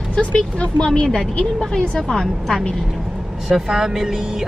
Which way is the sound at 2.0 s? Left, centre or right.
Centre.